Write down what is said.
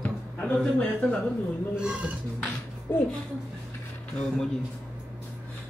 Ah, no tengo, ya está la verga, güey, no le he dicho. Nuevo emoji.